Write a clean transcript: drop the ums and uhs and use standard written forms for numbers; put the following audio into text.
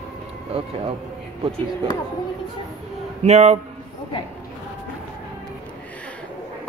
Okay, I'll put this back. No. Okay.